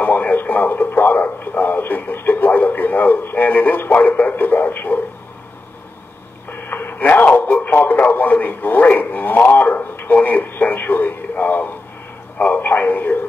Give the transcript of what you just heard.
Someone has come out with a product so you can stick light up your nose, and it is quite effective, actually. Now we'll talk about one of the great modern 20th century pioneers.